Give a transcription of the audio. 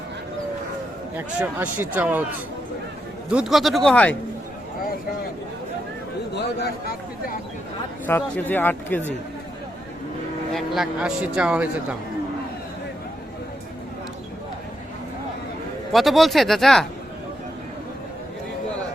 180 চাওয়া হচ্ছে। দুধ কতটুকু হয়? 7 KG 8 KG. 1,80,000 চাওয়া হয়েছে দাম। কত বলছে চাচা?